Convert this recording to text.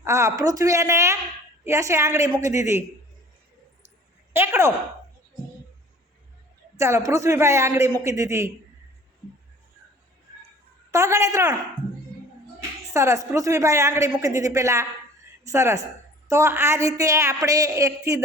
હા, પૃથ્વી અને યશે આંગળી મૂકી દીધી. એકડો. ચાલો, પૃથ્વીભાઈ આંગળી મૂકી દીધી. તગડે ત્રણ. સરસ, પૃથ્વીભાઈ આંગળી મૂકી દીધી પેલા. સરસ. તો આ રીતે આપણે 1થી